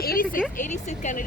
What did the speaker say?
86, 86 Kennedy.